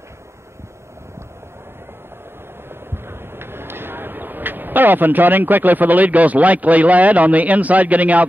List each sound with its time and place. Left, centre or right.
2.9 s speech: right